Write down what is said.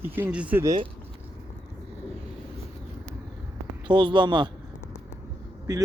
İkincisi de tozlama.